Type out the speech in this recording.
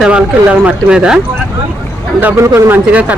వాళ్ళకి ఇలా మట్టి మీద డబ్బులు కొంచెం మంచిగా.